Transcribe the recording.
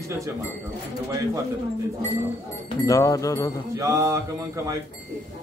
De ce mănâncă, că e foarte pretențioasă la mâncare. Da. Și ea că mâncă mai.